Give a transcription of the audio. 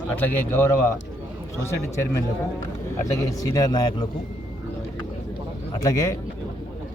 అట్లాగే గౌరవ సొసైటీ చైర్మన్లకు, అట్లాగే సీనియర్ నాయకులకు, అట్లాగే.